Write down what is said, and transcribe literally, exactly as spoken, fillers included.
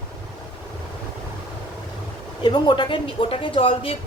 এবং ওটাকে ওটাকে জল দিয়ে।